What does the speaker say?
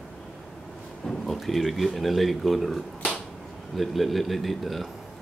Okay, irrigate and then let it go. Let it.